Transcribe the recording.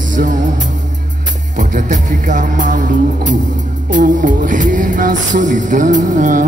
Pode até ficar maluco ou morrer na solidão.